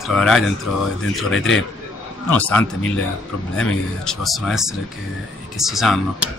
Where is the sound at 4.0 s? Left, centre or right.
Centre.